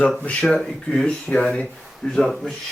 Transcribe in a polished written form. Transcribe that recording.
160'a 200, yani 160.